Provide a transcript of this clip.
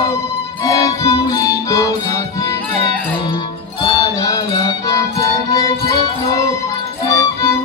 Y en su lindo nacimiento, para darnos el ejemplo, y en su